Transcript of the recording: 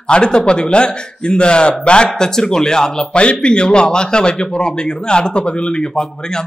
அடுத்த பதிவுல இந்த பேக் தச்சிருக்கோம் இல்லையா, அதுல பைப்பிங் எவ்வளவு அழகா வைக்க போறோம் அப்படிங்கறது அடுத்த பதிவுல நீங்க பார்க்க போறீங்க.